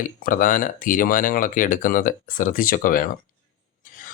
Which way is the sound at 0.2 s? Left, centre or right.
Left.